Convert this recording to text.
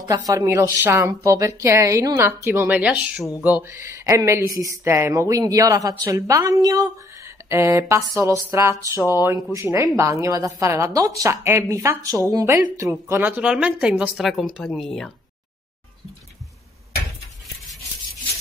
A farmi lo shampoo perché in un attimo me li asciugo e me li sistemo. Quindi ora faccio il bagno, passo lo straccio in cucina e in bagno, vado a fare la doccia e mi faccio un bel trucco, naturalmente in vostra compagnia.